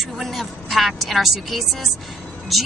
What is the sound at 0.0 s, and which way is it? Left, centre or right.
A woman's voice, centre.